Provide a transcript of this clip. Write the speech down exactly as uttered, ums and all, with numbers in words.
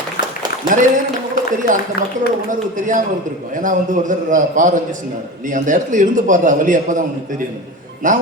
நிறைய நேரம் நம்ம கூட தெரியும், அந்த மக்களோட உணர்வு தெரியாமல் இருந்திருக்கும். ஏன்னா வந்து ஒருத்தர் பா ரஞ்சித் சொன்னார், நீ அந்த இடத்துல இருந்து பாடுறா, வழி அப்பதான் உனக்கு தெரியும். நான்.